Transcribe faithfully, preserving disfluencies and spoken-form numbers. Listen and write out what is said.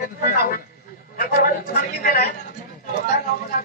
ତାଙ୍କର ଛାଡ଼ି ଦେଲେ।